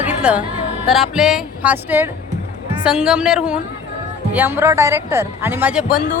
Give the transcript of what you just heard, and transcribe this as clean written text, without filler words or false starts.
बघितलं तर आपले फास्ट एड संगमनेरहून यमरो डायरेक्टर आणि माझे बंधू.